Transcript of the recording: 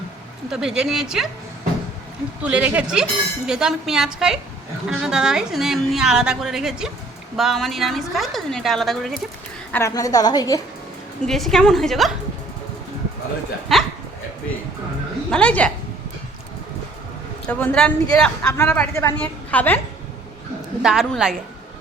তো ভেজে নিয়েছি, তুলে রেখেছি। যেহেতু আমি পেঁয়াজ খাই আর আপনার দাদাভাই, সেজন্য এমনি আলাদা করে রেখেছি, বা আমার নিরামিষ খাই তো জন্য এটা আলাদা করে রেখেছি। আর আপনাদের দাদাভাইকে দিয়েছি। কেমন হয়েছে গো? হ্যাঁ, ভালো হয়েছে। তো বন্ধুরা, নিজেরা আপনারা বাড়িতে বানিয়ে খাবেন, দারুণ লাগে।